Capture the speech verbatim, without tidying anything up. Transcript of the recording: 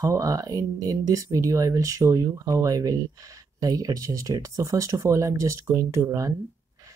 How uh, in in this video I will show you how I will like adjust it. So first of all, I'm just going to run.